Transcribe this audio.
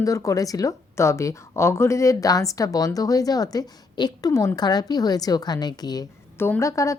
সুন্দর করেছিল। তবে অঘোরীদের ডান্সটা বন্ধ হয়ে যাওয়াতে একটু মন খারাপই হয়েছে ওখানে গিয়ে। তোমরা কারা